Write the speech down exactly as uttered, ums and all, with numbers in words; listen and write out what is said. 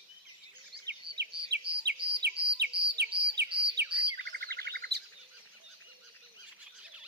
(no speech)